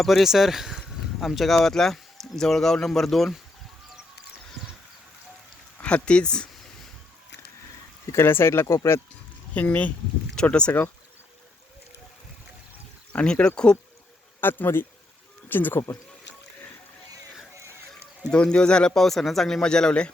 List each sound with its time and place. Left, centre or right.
0.0 s speech: centre
5.8 s speech: centre
8.1 s speech: left
9.6 s speech: left
13.1 s speech: centre
14.4 s speech: left
18.3 s speech: centre